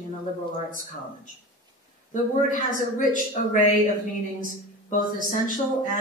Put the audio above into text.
In a liberal arts college. The word has a rich array of meanings, both essential